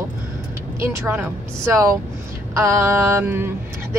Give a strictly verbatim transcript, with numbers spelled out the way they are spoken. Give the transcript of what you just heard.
in Toronto. So um,